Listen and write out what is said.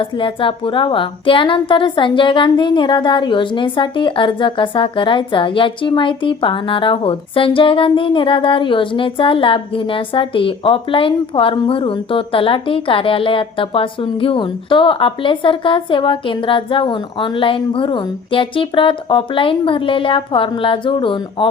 असल्याचा पुरावा. त्यानंतर संजय गांधी निराधार योजनेसाठी अर्ज कसा करायचा याची माहिती पाहणार आहोत. संजय गांधी निराधार योजनेचा लाभ घेण्यासाठी ऑफलाईन फॉर्म भरून तो तलाठी कार्यालयात तपासून घेऊन तो आपले सरकार सेवा केंद्रात जाऊन ऑनलाईन भरून त्याची प्रत ऑफलाईन भरलेल्या फॉर्मला जोडून.